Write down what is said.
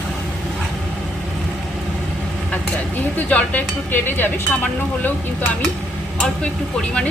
আচ্ছা, যেহেতু জলটা একটু টেনে যাবে, সামান্য হলেও কিন্তু আমি অল্প একটু পরিমাণে